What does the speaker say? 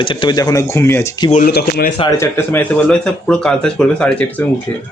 4:30 বাজে এখন ঘুমিয়ে আছি। কি বললো তখন, মানে 4:30টার সময় এসে বললো সব পুরো কাজ টাজ করবে, 4:30টার সময় উঠে।